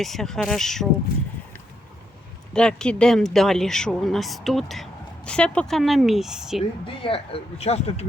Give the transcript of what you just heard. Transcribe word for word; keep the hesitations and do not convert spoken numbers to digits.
Хорошо. Так, ідемо далі, що у нас тут? Все поки на місці. Де, де я е, часто тобі.